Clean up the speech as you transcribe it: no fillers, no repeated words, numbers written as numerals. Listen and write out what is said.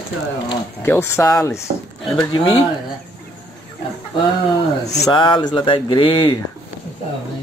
Que é o Salles. Lembra de mim? Salles, lá da igreja.